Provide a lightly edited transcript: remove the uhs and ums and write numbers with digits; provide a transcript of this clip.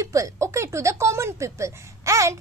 People, okay, to the common people. And